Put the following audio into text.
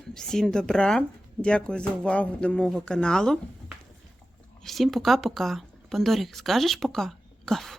Всім добра. Дякую за увагу до мого каналу. І всім пока-пока. Пандорік, скажеш пока? Гав.